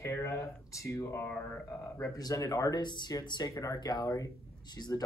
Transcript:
Kara to our represented artists here at the Sacred Art Gallery. She's the